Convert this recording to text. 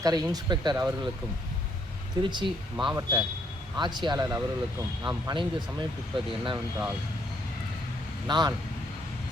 கரை இன்ஸ்பெக்டர் அவர்களுக்கும் திருச்சி மாவட்ட ஆட்சியாளர் அவர்களுக்கும் நாம் பணிந்து சமர்ப்பிப்பது என்னவென்றால், நான்.